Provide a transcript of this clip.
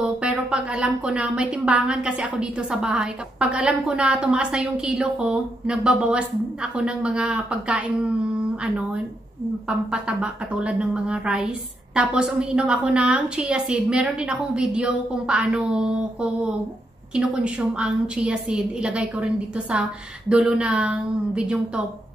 Pero pag alam ko na may timbangan kasi ako dito sa bahay, pag alam ko na tumaas na yung kilo ko, nagbabawas ako ng mga pagkain pampataba katulad ng mga rice. Tapos umiinom ako ng chia seed. Meron din akong video kung paano ko kinukonsume ang chia seed. Ilagay ko rin dito sa dulo ng video to.